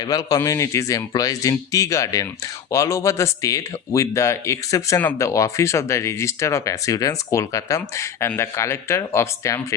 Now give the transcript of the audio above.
Tribal communities employed in tea garden all over the state, with the exception of the Office of the Registrar of Assurance, Kolkata, and the Collector of Stamp.